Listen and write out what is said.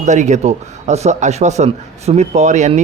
जबाबदारी घेतो, असं आश्वासन सुमित पवार यांनी.